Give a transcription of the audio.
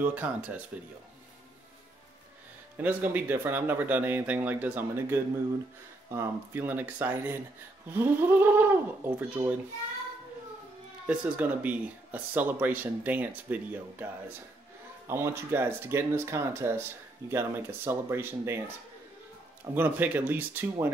Do a contest video. And this is going to be different. I've never done anything like this. I'm in a good mood. Feeling excited. Overjoyed. This is going to be a celebration dance video, guys. I want you guys to get in this contest. You got to make a celebration dance. I'm going to pick at least two winners.